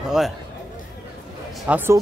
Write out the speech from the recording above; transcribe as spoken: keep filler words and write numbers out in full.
Olha. Açougue.